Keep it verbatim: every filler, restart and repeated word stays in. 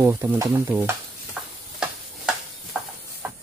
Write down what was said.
Tuh teman-teman tuh.